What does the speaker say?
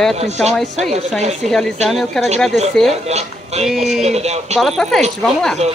Então é isso aí, o sonho se realizando, eu quero agradecer e bola pra frente, vamos lá.